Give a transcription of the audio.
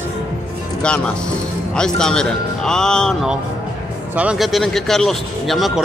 Ganas. Ahí está, miren. Ah, no. ¿Saben qué? Tienen que caer los... Ya me acordé.